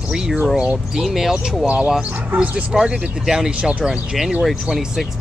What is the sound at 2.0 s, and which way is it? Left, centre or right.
Speech, right.